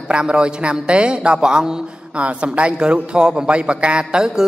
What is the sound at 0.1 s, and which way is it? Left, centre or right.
A man's voice, centre.